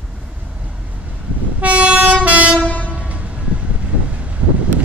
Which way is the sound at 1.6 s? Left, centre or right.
Right.